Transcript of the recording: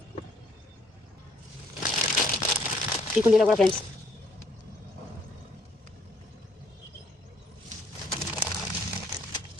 ఈ కుండీలో కూడా ఫ్రెండ్స్.